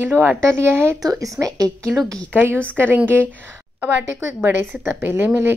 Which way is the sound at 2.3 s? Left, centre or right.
Right.